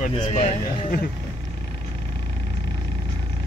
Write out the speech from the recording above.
This part, yeah.